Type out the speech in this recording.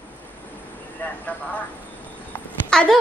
അത്.